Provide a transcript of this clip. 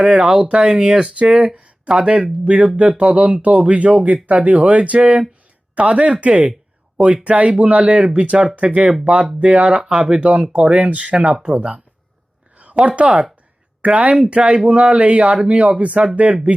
আওতায় নিয়ে এসছে, তাদের বিরুদ্ধে তদন্ত অভিযোগ ইত্যাদি হয়েছে, তাদেরকে ওই ট্রাইব্যুনালের বিচার থেকে বাদ দেওয়ার আবেদন করেন সেনাপ্রধান। অর্থাৎ ক্রাইম ট্রাইব্যুনাল এই আর্মি অফিসারদের।